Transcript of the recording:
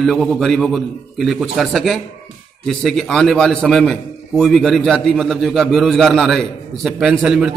लोगों को, गरीबों को के लिए कुछ कर सकें, जिससे कि आने वाले समय में कोई भी गरीब जाति मतलब जो का बेरोजगार ना रहे, जिससे पेंशन।